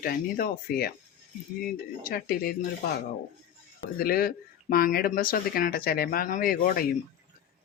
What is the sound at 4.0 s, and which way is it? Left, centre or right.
Speech, left.